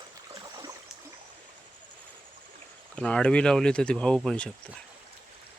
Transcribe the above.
कारण आडवी लावली तर ती भाऊ पण शकतं.